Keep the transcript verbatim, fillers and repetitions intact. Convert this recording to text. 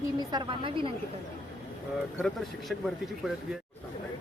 ही मी सर्वांना विनंती करते. अ, खरं तर शिक्षक भरतीची प्रक्रिया.